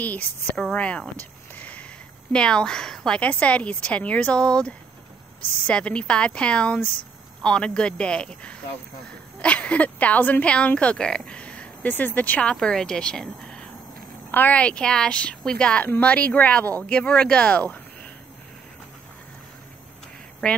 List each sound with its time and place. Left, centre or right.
0.0 s a woman's voice: left
1.5 s a sound: left
2.3 s a woman's voice: centre
3.2 s a woman's voice: centre
20.4 s a woman's voice: centre